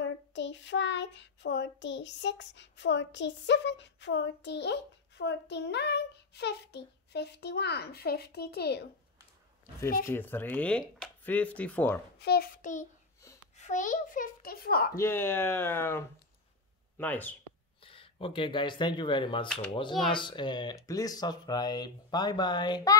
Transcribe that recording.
45, 46, 47, 48, 49, 50, 51, 52, 53, 54. 53, 54. Yeah, nice. Okay, guys, thank you very much for watching us. Please subscribe. Bye bye. Bye.